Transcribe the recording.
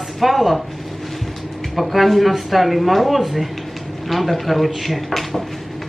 Спала, пока не настали морозы. Надо, короче,